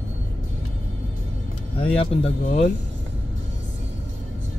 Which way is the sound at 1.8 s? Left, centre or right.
Left.